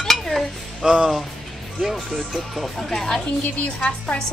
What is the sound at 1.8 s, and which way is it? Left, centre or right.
Speech, centre.